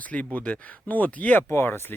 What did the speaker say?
Буде. Ну от є порослі.